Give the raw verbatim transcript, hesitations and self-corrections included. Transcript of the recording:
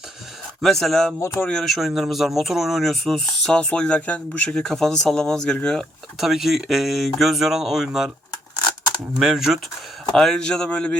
Mesela motor yarış oyunlarımız var. Motor oyunu oynuyorsunuz. Sağa sola giderken bu şekilde kafanızı sallamanız gerekiyor. Tabii ki e, göz yoran oyunlar mevcut. Ayrıca da böyle bir